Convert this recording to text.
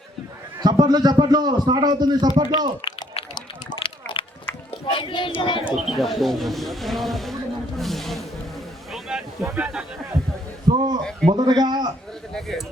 చప్పట్లు చప్పట్లు స్టార్ట్ అవుతుంది, చప్పట్లు. సో మొదటగా.